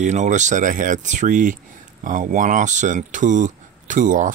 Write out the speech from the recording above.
You notice that I had 3 one-offs and 2 two-offs.